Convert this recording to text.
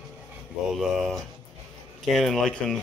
Well, the Canon Leixen